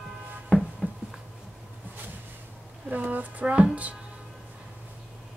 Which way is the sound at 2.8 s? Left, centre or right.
Right.